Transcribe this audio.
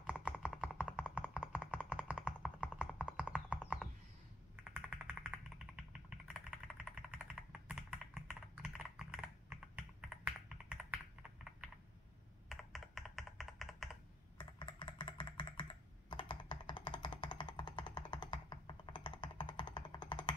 (no speech)